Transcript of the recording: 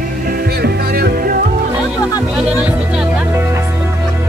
Ada yang bicara.